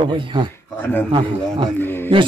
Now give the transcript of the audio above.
भाई, हाँ। आनंद हाँ, आनंद।